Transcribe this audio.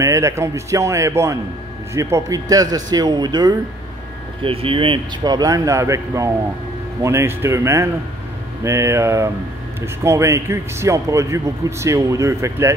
Mais la combustion est bonne. J'ai pas pris de test de CO2 parce que j'ai eu un petit problème là, avec mon instrument, là. Mais je suis convaincu qu'ici, on produit beaucoup de CO2. Fait que